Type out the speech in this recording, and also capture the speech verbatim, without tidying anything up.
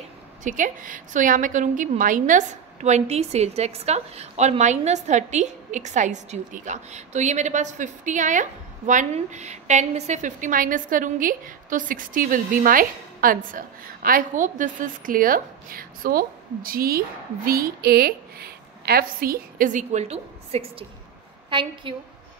ठीक है। सो यहाँ मैं करूँगी minus twenty sale tax का और minus thirty excise duty का, तो ये मेरे पास फिफ्टी आया। वन टेन में से फिफ्टी माइनस करूँगी तो sixty will be my answer. I hope this is clear. So G V A F C is equal to sixty. Thank you.